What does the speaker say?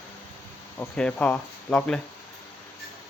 โอเคพอ ล็อกเลย